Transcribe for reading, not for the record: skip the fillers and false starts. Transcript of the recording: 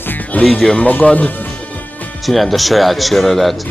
Légy önmagad, csináld a saját sörödet.